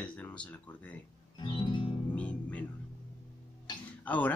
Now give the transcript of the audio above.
Tenemos el acorde de mi menor. Ahora